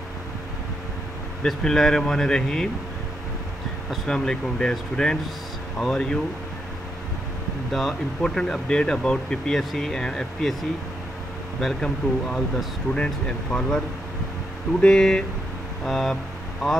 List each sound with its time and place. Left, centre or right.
1.6 s speech: centre
4.1 s speech: centre
7.7 s speech: centre
11.6 s speech: centre